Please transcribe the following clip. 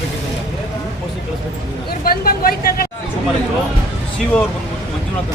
ನೀವು ಪೋಸ್ಟಿಗೆ ಕಳಿಸ್ಬೇಕಿತ್ತು. ಇವ್ರು ಬಂದ್ ಬಂದ್ ಹೋಯ್ತಾರೆ. ಶಿವಕುಮಾರ್ ಇದ್ರು, CO ಅವ್ರು ಬಂದ್ಬಿಟ್ಟು ಮಂಜುನಾಥ್.